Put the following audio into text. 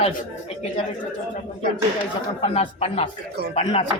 41, 45, 50, 50, 50, 50.